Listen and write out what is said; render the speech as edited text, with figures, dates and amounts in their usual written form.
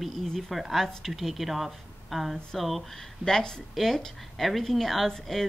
Be easy for us to take it off. So that's it. Everything else is